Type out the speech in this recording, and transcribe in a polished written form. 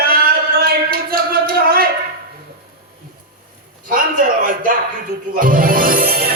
बायकोचं पत्र आहे. थांब जरा, वाज दाखवतो तुला.